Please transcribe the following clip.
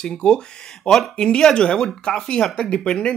को। और इंडिया जो है वो काफ़ी हद तक डिपेंडेंट।